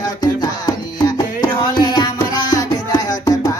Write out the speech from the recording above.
হতে পারি, এই হলে আমরা বিদায় হতে পারি।